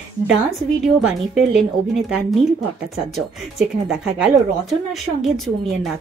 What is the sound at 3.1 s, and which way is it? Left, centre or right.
Speech, centre.